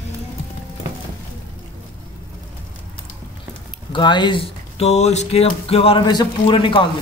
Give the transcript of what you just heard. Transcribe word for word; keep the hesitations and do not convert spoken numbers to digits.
Guys तो इसके अब के बारे में से पूरे निकाल।